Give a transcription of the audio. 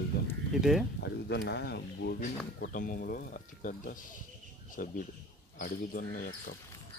ఇదే. అడవిదున్న బోవిన్ కుటుంబంలో అతిపెద్ద సభ్యుడు. అడవిదున్న యొక్క.